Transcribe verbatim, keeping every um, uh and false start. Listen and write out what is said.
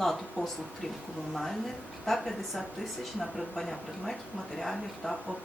Оплату послуг, крім комунальних, та п'ятдесят тисяч на придбання предметів, матеріалів та